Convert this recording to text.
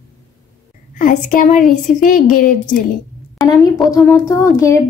আজকে আমার recipe grape jelly. আমি প্রথমত গ্রেপ